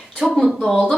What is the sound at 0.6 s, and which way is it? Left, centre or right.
Speech, centre.